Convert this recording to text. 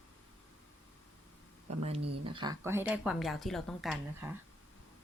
ประมาณนี้นะคะ ก็ให้ได้ความยาวที่เราต้องการนะคะ